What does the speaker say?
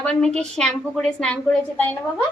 সাবান মেখে শ্যাম্পু করে স্নান করেছে, তাই না বাবা?